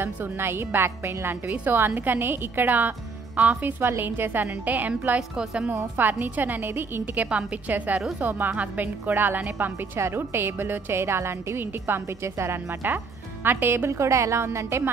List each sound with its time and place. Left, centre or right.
0.0 s a woman's voice: right
1.5 s a woman's voice: right
3.8 s a woman's voice: right
5.3 s a woman's voice: centre
5.9 s a woman's voice: right
9.9 s a woman's voice: right